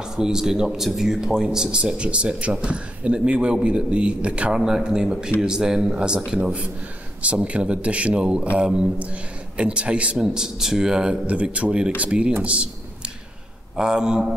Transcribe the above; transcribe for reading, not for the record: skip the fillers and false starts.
Pathways going up to viewpoints, etc., etc. And it may well be that the Carnac name appears then as a kind of some kind of additional enticement to the Victorian experience.